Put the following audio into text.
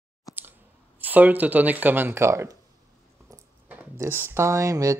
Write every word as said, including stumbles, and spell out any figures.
Third Teutonic command card. This time.